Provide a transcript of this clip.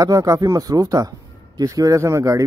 मैं काफ़ी मसरूफ़ था, जिसकी वजह से मैं गाड़ी।